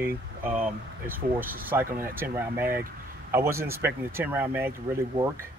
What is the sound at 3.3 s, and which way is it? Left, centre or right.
Speech, centre.